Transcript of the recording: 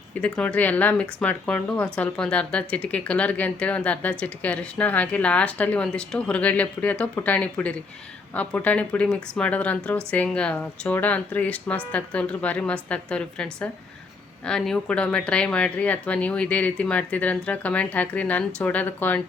ಇದಕ್ಕೆ ನೋಡಿರಿ, ಎಲ್ಲ ಮಿಕ್ಸ್ ಮಾಡಿಕೊಂಡು ಒಂದು ಸ್ವಲ್ಪ ಒಂದು ಅರ್ಧ ಚಿಟಿಕೆ ಕಲರ್ಗೆ ಅಂತೇಳಿ ಒಂದು ಅರ್ಧ ಚಿಟಿಕೆ ಅರಿಶಿನ, ಹಾಗೆ ಲಾಸ್ಟಲ್ಲಿ ಒಂದಿಷ್ಟು ಹುರ್ಗಡ್ಲೆ ಪುಡಿ ಅಥವಾ ಪುಟಾಣಿ ಪುಡಿ ರೀ. ಆ ಪುಟಾಣಿ ಪುಡಿ ಮಿಕ್ಸ್ ಮಾಡೋದ್ರಂತೂ ಶೇಂಗಾ ಚೋಡ ಅಂತೂ ಎಷ್ಟು ಮಸ್ತ್ ಆಗ್ತಾವಲ್ರಿ, ಭಾರಿ ಮಸ್ತ್ ಆಗ್ತಾವ್ರಿ ಫ್ರೆಂಡ್ಸ. ನೀವು ಕೂಡ ಒಮ್ಮೆ ಟ್ರೈ ಮಾಡಿರಿ, ಅಥವಾ ನೀವು ಇದೇ ರೀತಿ ಮಾಡ್ತಿದ್ರಂದ್ರೆ ಕಮೆಂಟ್ ಹಾಕ್ರಿ. ನನ್ನ ಚೋಡದ.